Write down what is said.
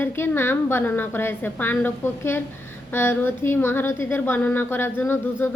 নাম বর্ণনা করা হয়েছে। পাণ্ডব পক্ষের রথী মহারথীদের বর্ণনা করার জন্য।